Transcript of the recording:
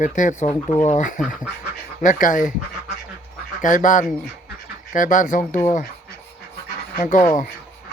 เป็ดเทศสองตัว และไก่บ้านสองตัว มันก็